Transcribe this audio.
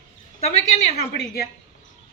તમે કેને સાંભળી ગયા?